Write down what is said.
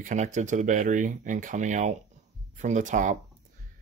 Connected to the battery and coming out from the top.